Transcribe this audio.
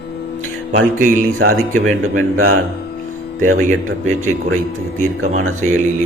வாழ்க்கையில் நீ சாதிக்க வேண்டும் என்றால் தேவையற்ற பேச்சை குறைத்து தீர்க்கமான செயலில்.